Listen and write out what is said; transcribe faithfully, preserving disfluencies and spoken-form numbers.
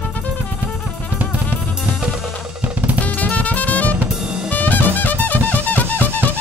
(no speech)